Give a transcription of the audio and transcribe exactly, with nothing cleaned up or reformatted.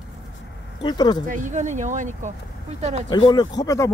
꿀 떨어져. 자, 이거는 영환이 거. 꿀 떨어져. 아, 이거 원래 컵에다.